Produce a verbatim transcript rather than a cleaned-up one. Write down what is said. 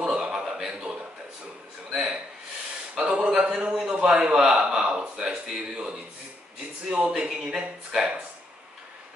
ころがまた面倒だったりするんですよね。まあ、ところが手ぬぐいの場合は、まあ、お伝えしているように実用的にね使えます。